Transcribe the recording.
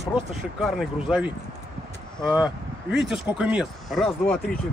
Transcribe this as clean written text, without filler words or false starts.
Просто шикарный грузовик. Видите, сколько мест? Раз, два, три, четыре.